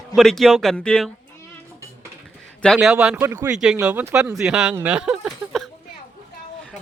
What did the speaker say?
บ่ได้เกี่ยวกันติ จักแล้ววานคนคุยเก่งแล้วมันฟันสิห่างนะ